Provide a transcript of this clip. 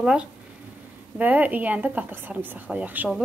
Olar və yeyəndə qatıq sarımsaqla yaxşı olur.